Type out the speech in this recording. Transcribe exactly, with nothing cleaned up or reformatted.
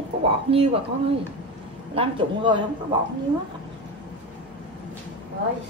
Không có bọt nhiêu bà con ơi, Lam trụng rồi không có bọt nhiêu hết. Rồi.